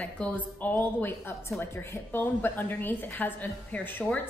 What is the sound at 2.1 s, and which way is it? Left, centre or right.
A woman's voice, left.